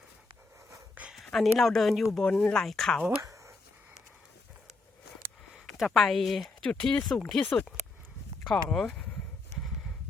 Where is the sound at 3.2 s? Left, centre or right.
Right.